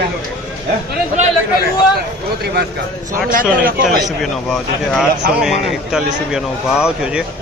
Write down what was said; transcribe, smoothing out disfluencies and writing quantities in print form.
841 રૂપિયાનો ભાવ થયો છે. 841 રૂપિયાનો ભાવ થયો છે.